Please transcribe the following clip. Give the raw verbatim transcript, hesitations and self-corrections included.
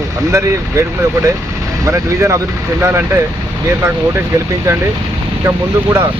అందరి వేడుకున్నది ఒకటే, మన డివిజన్ అభివృద్ధి చెందాలంటే మీరు నాకు ఓటేసి గెలిపించండి. ఇంకా ముందు కూడా.